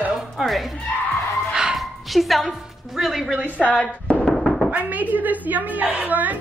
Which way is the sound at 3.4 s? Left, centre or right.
Right.